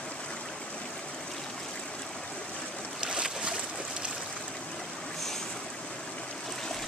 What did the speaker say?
(no speech)